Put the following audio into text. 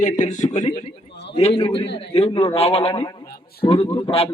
తెలుసుకొని దేవుని గురించి దేవునిలో రావాలని కోరుతూ ప్రార్థన.